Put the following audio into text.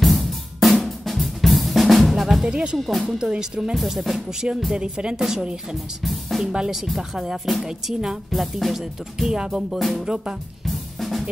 La batería es un conjunto de instrumentos de percusión de diferentes orígenes: timbales y caja de África y China, platillos de Turquía, bombo de Europa.